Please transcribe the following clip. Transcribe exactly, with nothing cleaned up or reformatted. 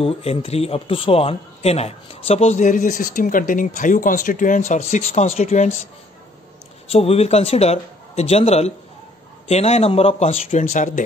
N three up to so on N I. Suppose there is a system containing five constituents or six constituents. So we will consider a general N I number of constituents are there.